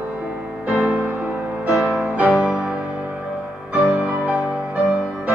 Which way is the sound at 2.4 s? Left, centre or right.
Centre.